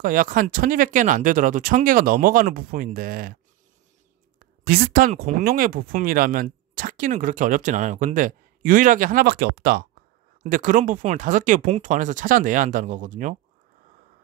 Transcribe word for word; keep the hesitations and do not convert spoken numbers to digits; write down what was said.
그러니까 약 한 천이백 개는 안 되더라도 천 개가 넘어가는 부품인데 비슷한 공용의 부품이라면 찾기는 그렇게 어렵진 않아요. 근데 유일하게 하나밖에 없다. 근데 그런 부품을 다섯 개의 봉투 안에서 찾아내야 한다는 거거든요.